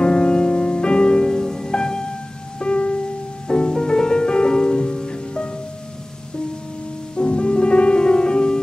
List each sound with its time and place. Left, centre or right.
0.0 s music: left
1.4 s music: centre
2.6 s music: left
3.4 s music: left
7.2 s music: left